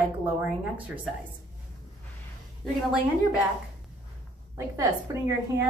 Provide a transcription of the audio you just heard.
Lowering exercise. You're going to lay on your back like this, putting your hand